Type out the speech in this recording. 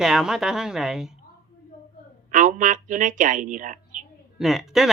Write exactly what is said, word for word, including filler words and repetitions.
แต่เอามาแต่ทางใด เอามักอยู่ในใจนี่ล่ะ แน่จั่ง